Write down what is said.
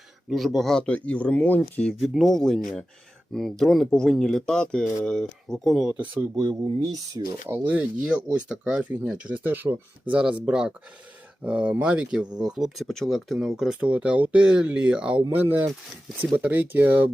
Дуже багато і в ремонті, і в відновленні. Дрони повинні літати, виконувати свою бойову місію, але є ось така фігня. Через те, що зараз брак мавіків, хлопці почали активно використовувати аутелі, а у мене ці батарейки.